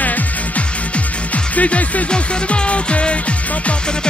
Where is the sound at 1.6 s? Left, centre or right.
Left.